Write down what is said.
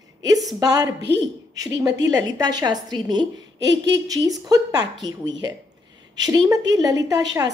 इस बार भी श्रीमती ललिता शास्त्री ने एक एक चीज खुद पैक की हुई है। श्रीमती ललिता शास्त्री।